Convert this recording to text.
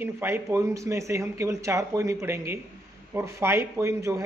इन 5 poems में से हम केवल 4 पोइम ही पढ़ेंगे और 5 पोइम जो है।